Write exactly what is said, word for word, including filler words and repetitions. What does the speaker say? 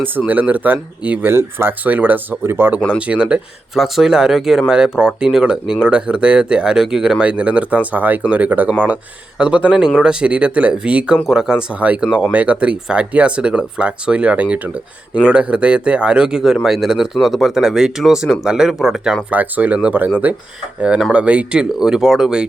നിലനിർത്താൻ ഈ well flax oil ഇവിടെ സ- ഒരുപാട് ഗുണം ചെയ്യുന്നുണ്ട്. ഫ്ലാക്സ് ഓയിൽ ആരോഗ്യകരമായ പ്രോട്ടീനുകൾ നിങ്ങളുടെ ഹൃദയത്തെ ആരോഗ്യകരമായി നിലനിർത്താൻ സഹായിക്കുന്ന ഒരു ഘടകമാണ്. അതുപോലെ തന്നെ നിങ്ങളുടെ ശരീരത്തിലെ വീക്കം കുറക്കാൻ സഹായിക്കുന്ന omega three fatty ആസിഡുകൾ ഫ്ലാക്സ് ഓയിലിൽ അടങ്ങിയിട്ടുണ്ട്. നിങ്ങളുടെ ഹൃദയത്തെ ആരോഗ്യകരമായി നിലനിർത്തുന്നു. അതുപോലെ തന്നെ വെയിറ്റ് ലോസിനും നല്ലൊരു പ്രോഡക്റ്റാണ് ഫ്ലാക്സ് ഓയിൽ എന്ന് പറയുന്നത്. ഏഹ് നമ്മുടെ വെയിറ്റിൽ ഒരുപാട് വെയിറ്റ്.